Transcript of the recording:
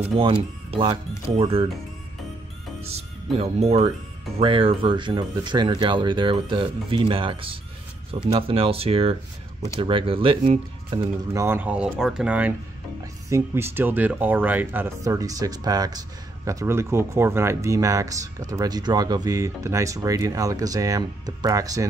One black bordered, you know, more rare version of the trainer gallery there with the VMAX. So if nothing else here with the regular Litten and then the non-holo Arcanine, I think we still did all right out of 36 packs. Got the really cool Corviknight VMAX, got the Regidrago V, the nice Radiant Alakazam, the Braixen.